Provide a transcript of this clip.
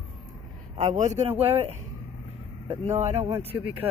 I was going to wear it, but no, I don't want to because